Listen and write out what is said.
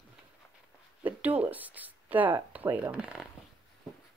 The duelists that played them.